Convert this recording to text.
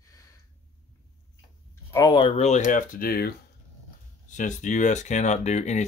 All I really have to do, since the U.S. cannot do anything